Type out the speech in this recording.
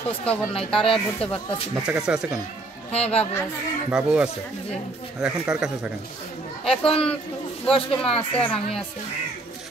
খোঁজ খবর নাই, তারা আর ধরতে পারতাছি না। বাচ্চা কাচ্চা আছে কোনো? হ্যাঁ, বাবু আছে। বাবু আছে। জি। আর এখন কার কাছে থাকেন? এখন বয়স্ক মা আছে আর আমি আছি।